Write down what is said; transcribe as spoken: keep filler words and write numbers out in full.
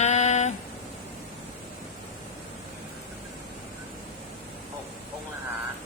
หกองหา